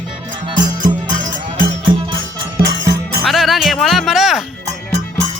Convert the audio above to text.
มาเด้อนางเอกหมอลำมาเด้อ